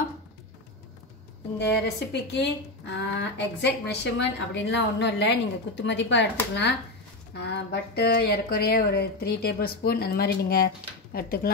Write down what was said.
இந்த ரெசிபிக்கு exact measurement அப்படின்லாம் ஒன்றும் இல்லை, நீங்கள் குத்து மதிப்பாக எடுத்துக்கலாம். பட்டர் ஏறக்குறைய ஒரு 3 டேபிள் ஸ்பூன் அந்த மாதிரி நீங்கள் எடுத்துக்கலாம்.